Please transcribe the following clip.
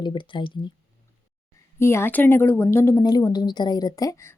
ಬಿಡ್ತಾ ಇದ್ದೀನಿ. ಈ ಆಚರಣೆಗಳು ಒಂದೊಂದು ಮನೆಯಲ್ಲಿ ಒಂದೊಂದು ಥರ ಇರುತ್ತೆ.